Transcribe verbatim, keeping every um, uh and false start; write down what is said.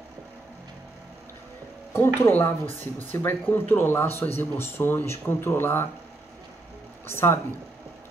Controlar você. Você vai controlar suas emoções, controlar, sabe?